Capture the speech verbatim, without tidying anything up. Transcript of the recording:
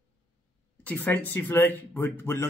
Defensively, we're, we're